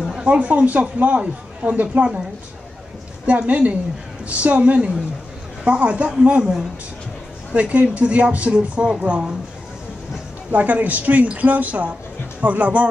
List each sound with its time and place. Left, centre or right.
0.1 s speech: right
3.3 s speech: right
7.5 s speech: right
10.5 s a woman's voice: right